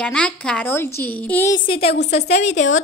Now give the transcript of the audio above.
Karol G. Y si te gustó este video,